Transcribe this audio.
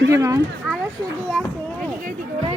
জি মা। আরো সিঁড়ি আছে।